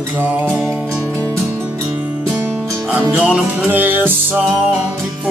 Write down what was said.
Gone. I'm gonna play a song.